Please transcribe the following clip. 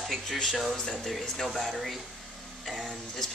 Picture shows that there is no battery, and this